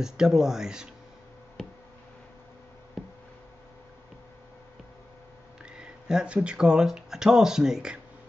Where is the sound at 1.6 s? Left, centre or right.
Centre.